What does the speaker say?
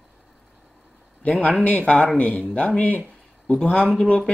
දැන් අන්නේ කාරණේ හින්දා මේ බුදුහාමුදුරුවෝ.